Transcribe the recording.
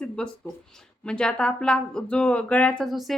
बसतो. म्हणजे आता आपला जो गळ्याचा जो